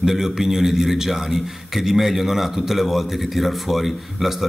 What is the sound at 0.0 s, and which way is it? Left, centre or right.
A man's voice, centre.